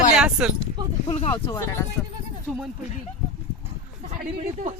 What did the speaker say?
असेल. फुलगावचं वराड असं. सुमन पहिली. साडी बिडी.